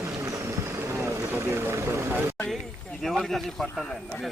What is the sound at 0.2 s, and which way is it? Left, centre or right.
Vehicle, right.